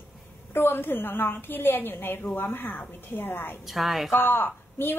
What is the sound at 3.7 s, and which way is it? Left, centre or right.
Speech, centre.